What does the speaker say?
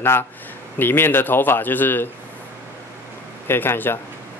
那里面的头发就是可以看一下。